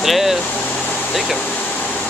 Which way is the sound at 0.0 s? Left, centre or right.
Centre.